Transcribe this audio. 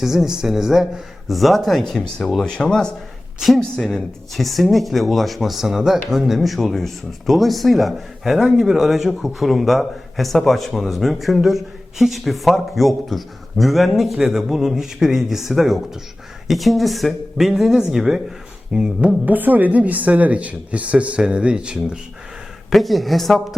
Sizin hissenize zaten kimse ulaşamaz. Kimsenin kesinlikle ulaşmasına da önlemiş oluyorsunuz. Dolayısıyla herhangi bir aracı kurumda hesap açmanız mümkündür. Hiçbir fark yoktur. Güvenlikle de bunun hiçbir ilgisi de yoktur. İkincisi, bildiğiniz gibi bu söylediğim hisseler için, hisse senedi içindir. Peki hesapta